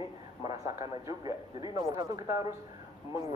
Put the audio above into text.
Merasakannya juga. Jadi nomor satu kita harus.